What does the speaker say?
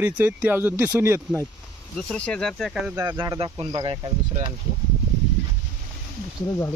ते अजून दिसून येत नाहीत. दुसरं शेजारचं एखादं झाड दाखवून बघा, एखादं दुसरं आणखी. दुसरं झाड.